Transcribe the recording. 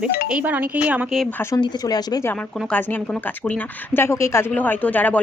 এইবার অনেকেই আমাকে ভাষণ দিতে চলে আসবে যে আমার কোনো কাজ নেই, আমি কোনো কাজ করি না। যাই হোক, এই কাজগুলো হয়তো যারা বলে।